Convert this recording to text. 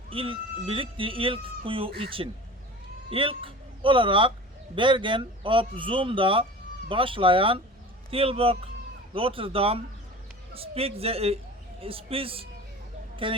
Birikti ilk kuyu için. İlk olarak Bergen op Zoom'da başlayan Tilburg, Rotterdam, Spijkenisse.